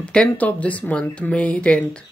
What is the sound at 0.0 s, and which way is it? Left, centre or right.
Speech, centre.